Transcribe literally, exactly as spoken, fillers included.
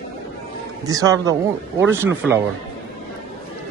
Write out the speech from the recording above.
These are the o- original flower.